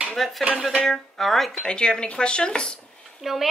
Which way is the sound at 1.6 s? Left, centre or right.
Centre.